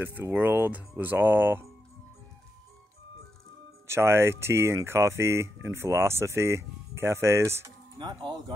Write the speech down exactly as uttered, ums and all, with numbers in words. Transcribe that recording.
If the world was all chai, tea, and coffee and philosophy cafes. Not all.